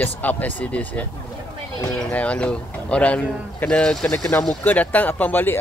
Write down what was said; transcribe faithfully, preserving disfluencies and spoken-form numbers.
Just up as it is ya. Hmm, jangan malu. Orang kena kena kena muka datang apa balik.